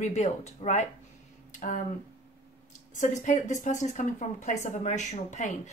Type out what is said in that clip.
Rebuild, right? So this person is coming from a place of emotional pain.